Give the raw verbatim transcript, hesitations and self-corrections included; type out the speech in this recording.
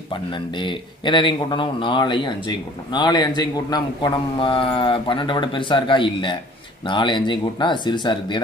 பன்னெண்டு. எதை எதையும் கூட்டணும்? நாலையும் அஞ்சையும் கூட்டணும். நாலு அஞ்சையும் கூட்டினா முக்கோணம் பன்னெண்டை விட பெருசாக இருக்கா? இல்லை. நாலு அஞ்சையும் கூட்டினா சிறுசாக இருக்குது.